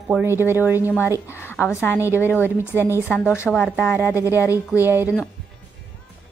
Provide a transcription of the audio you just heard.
ഇരുവരും ഒഴിഞ്ഞുമാറി. അവസാനം ഇരുവരും ഒരുമിച്ച് തന്നെ ഈ സന്തോഷ വാർത്ത ആരാധകരെ അറിയിക്കുകയായിരുന്നു.